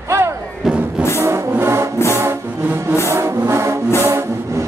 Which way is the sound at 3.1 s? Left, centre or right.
Right.